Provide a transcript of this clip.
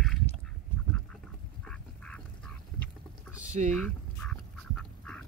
C.